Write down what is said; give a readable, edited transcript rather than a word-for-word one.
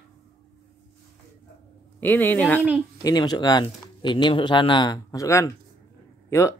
Ini nak. Ini. Ini masukkan. Ini masuk sana. Masukkan. Yuk.